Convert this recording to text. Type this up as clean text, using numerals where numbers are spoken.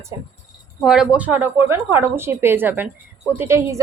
ঘরে বসে অর্ডার করবেন, ঘরে বসেই পেয়ে যাবেন। প্রতিটা হিজাব।